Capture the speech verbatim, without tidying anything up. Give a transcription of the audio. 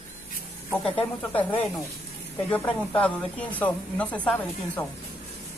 Porque aquí hay muchos terrenos que yo he preguntado de quién son y no se sabe de quién son.